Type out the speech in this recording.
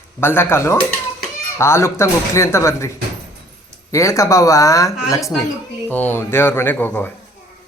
ಬಲ್ದ ಕಾಲು ಹಾಲು ಉಕ್ತಂಗೆ ಉಕ್ಲಿ ಅಂತ ಬನ್ರಿ. ಹೇಳ್ಕ ಬಾವ ಲಕ್ಷ್ಮಿ. ಹ್ಞೂ, ದೇವ್ರ ಮನೆಗೆ ಹೋಗವ.